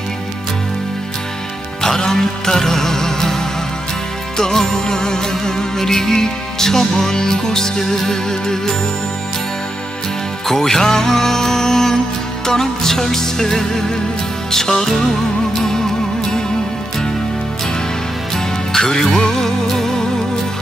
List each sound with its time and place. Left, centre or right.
1.8 s music: centre
10.5 s music: centre
18.3 s music: centre